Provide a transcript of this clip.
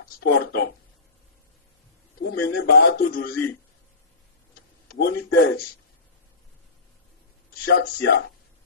Sporto. Umene baato juzi. Voni tech. Shatsia.